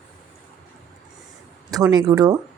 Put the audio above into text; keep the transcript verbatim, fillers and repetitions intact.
ধনে গুঁড়ো।